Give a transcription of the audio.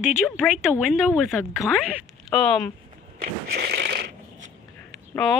Did you break the window with a gun? No.